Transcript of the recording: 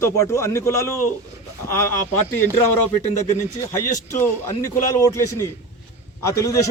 పాటు అన్ని కులాలు ఆ పార్టీ ఎన్టీ రామారావు పెట్టిన దగ్గర నుంచి హైయెస్ట్ అన్ని కులాలు ఓట్లేసినాయి ఆ తెలుగుదేశం.